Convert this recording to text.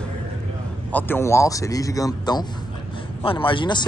Ó, tem um alce ali gigantão. Mano, imagina você